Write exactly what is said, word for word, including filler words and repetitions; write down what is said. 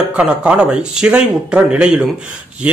கணக்கானவை சிதைவுற்ற நிலையிலும்.